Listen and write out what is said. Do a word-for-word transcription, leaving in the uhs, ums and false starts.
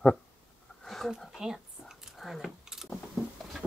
They go with the pants, kind of.